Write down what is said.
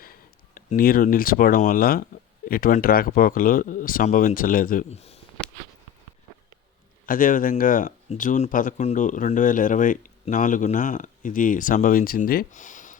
నీరు నిలిచిపోవడం వల్ల ఎటువంటి రాకపోకలు సంభవించలేదు. అదేవిధంగా జూన్ 11, 2024న ఇది సంభవించింది.